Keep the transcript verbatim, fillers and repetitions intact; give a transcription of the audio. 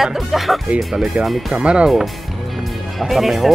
Ey, esta le queda a mi cámara o hasta mejor.